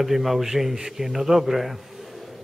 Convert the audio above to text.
Małżeńskie. No dobre.